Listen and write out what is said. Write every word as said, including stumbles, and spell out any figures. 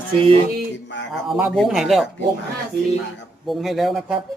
สี่ พิมพ์มาครับ เอามาวงให้แล้ว พิมพ์มาครับ สี่ พิมพ์มาครับ วงให้แล้วนะครับ